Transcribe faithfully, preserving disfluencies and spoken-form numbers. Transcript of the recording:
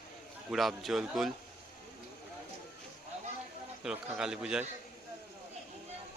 গুড়াপ জলকুল রক্ষা কালী পূজায়।